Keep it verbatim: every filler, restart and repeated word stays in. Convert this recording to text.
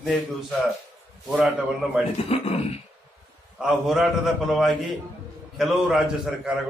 ಹದಿನೈದು ದಿವಸ ಹೋರಾಟವನ್ನು ಮಾಡಿದೆ. ಆ ಹೋರಾಟದ ಫಲವಾಗಿ ಕೆಲವು ರಾಜ್ಯ ಸರ್ಕಾರಗಳು.